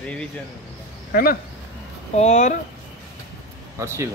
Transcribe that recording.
Revision है ना। और हर्षिल।